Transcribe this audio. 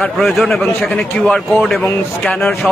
প্রয়োজন এবং সেখানে কিউআর কোড এবং স্ক্যানার সব।